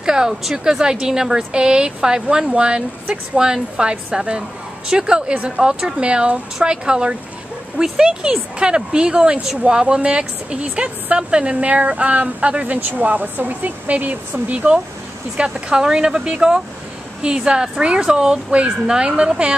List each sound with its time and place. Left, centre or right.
0.0 s speech: centre